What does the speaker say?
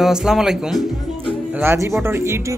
আসসালামু আলাইকুম, রাজীব অটোর ইউটিউব।